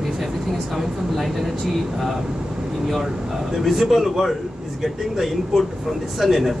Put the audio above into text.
If everything is coming from the light energy in your... The visible world is getting the input from the sun energy.